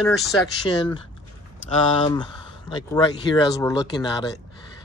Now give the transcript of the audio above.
Intersection, like right here as we're looking at it.